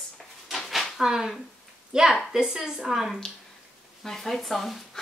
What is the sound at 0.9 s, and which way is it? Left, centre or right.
Speech, centre.